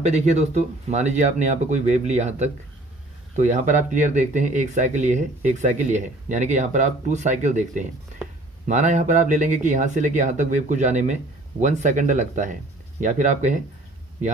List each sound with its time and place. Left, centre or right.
0.0 s speech: right